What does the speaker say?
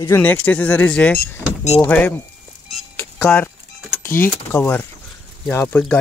ये जो next accessories है वो है कार की कवर। यहाँ पर।